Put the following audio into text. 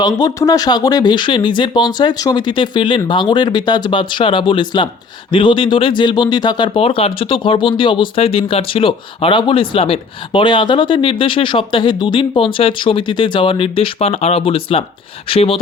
সংবর্ধনা সাগরে ভেসে নিজের পঞ্চায়েত সমিতিতে ফিরলেন ভাঙড়ের বেতাজ বাদশাহ আরাবুল ইসলাম। দীর্ঘদিন ধরে জেলবন্দি থাকার পর কার্যত ঘরবন্দি অবস্থায় দিন কাটছিল আরাবুল ইসলামের। পরে আদালতের নির্দেশে সপ্তাহে দুদিন পঞ্চায়েত সমিতিতে যাওয়ার নির্দেশ পান আরাবুল ইসলাম। সেই।